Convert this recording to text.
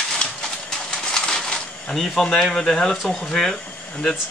En hiervan nemen we de helft ongeveer. En dit